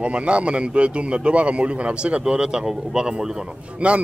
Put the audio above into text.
Ma n'a mana ni dɔ ye don min na, dɔ b'a ka mobili kɔnɔ, a bɛ se ka dɔ wɛrɛ ta o b'a ka mobili kɔnɔ n'a.